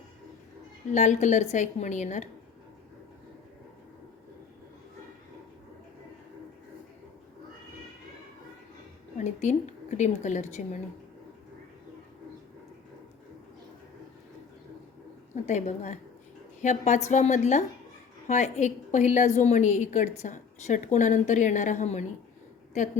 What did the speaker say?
लाल कलरचा एक मणी येणार. आणि 3 क्रीम कलरचे मणी. आता हे बघा, ह्या पाचवामधला हा एक पहिला जो मणी इकडचा षटकोनानंतर येणारा हा मणी, त्यात.